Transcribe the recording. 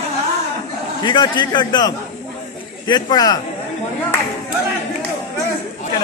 ठीक है, ठीक है, एकदम तेज पढ़ा।